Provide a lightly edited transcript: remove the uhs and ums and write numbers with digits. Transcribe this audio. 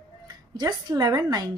Just 1190.